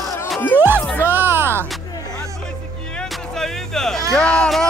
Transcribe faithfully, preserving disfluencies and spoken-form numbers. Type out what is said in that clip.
Nossa! A dois e quinhentos ainda! Caramba!